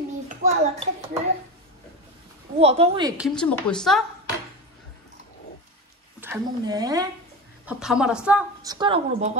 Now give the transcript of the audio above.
米饭了，开始。 우와, 덩훈이 김치 먹고 있어? 잘 먹네. 밥 다 말았어? 숟가락으로 먹어.